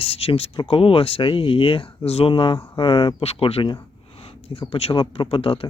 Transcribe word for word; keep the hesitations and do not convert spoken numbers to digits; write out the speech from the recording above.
Чимсь прокололася і є зона е, пошкодження, яка почала пропадати.